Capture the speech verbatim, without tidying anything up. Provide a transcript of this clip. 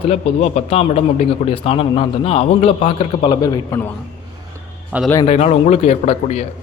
பொதுவாக பத்தாம் இடம் அப்படிங்கக்கூடிய ஸ்தானம் என்ன இருந்ததுன்னா அவங்கள பார்க்கறதுக்கு பல பேர் வெயிட் பண்ணுவாங்க. அதெல்லாம் இன்றைய நாள் உங்களுக்கு ஏற்படக்கூடிய.